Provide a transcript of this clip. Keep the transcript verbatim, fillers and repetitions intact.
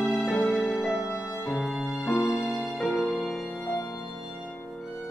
(no speech)